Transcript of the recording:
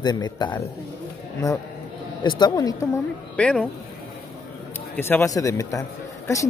De metal. No, está bonito, mami, pero que sea base de metal. Casi.